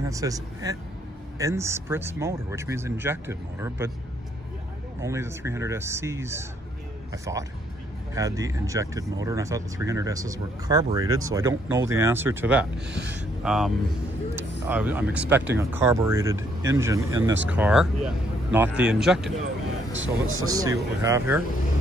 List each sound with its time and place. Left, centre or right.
0.0 s speech: centre
5.0 s speech: centre
12.8 s speech: right
13.2 s a man's voice: centre
19.9 s speech: right
20.4 s speech: centre